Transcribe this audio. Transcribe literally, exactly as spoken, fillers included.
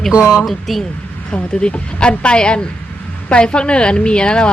ก็ ตุติง ของตุติอันไปอัน ไปฟักเนอร์อันมีอันนั้นแล้ว.